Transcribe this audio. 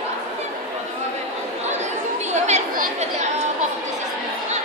Mye mer folk enn det jeg har hatt de siste.